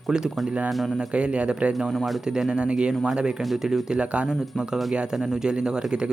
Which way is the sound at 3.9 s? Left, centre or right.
Right.